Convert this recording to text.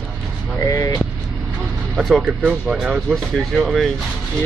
That's all I can film right now is whiskers, you know what I mean?